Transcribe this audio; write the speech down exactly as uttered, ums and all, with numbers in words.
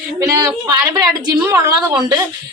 പിന്നെ പാരമ്പര്യമായിട്ട് ജിം ഉള്ളത് കൊണ്ട്.